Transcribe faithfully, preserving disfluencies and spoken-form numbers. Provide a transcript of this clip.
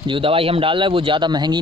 जो दवाई हम डाल रहे हैं वो ज़्यादा महंगी।